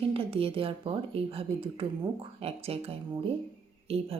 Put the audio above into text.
চিকেনটা দিয়ে দেওয়ার পর এইভাবে দুটো মুখ এক জায়গায় মুড়ে এইভাবে।